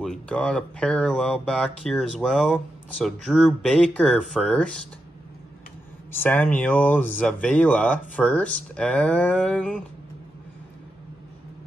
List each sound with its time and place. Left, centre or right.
0.0 s speech: centre
6.1 s speech: centre